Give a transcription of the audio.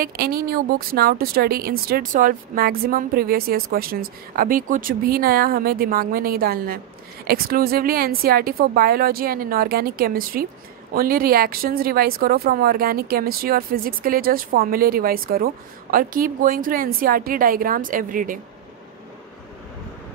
Any new books now to study, instead solve maximum previous years questions. अभी कुछ भी नया हमें दिमाग में नहीं डालना है। Exclusively NCERT for biology and inorganic chemistry. Only reactions revise करो from organic chemistry और फिजिक्स के लिए जस्ट फॉर्मूले रिवाइज करो और keep going through NCERT diagrams every day.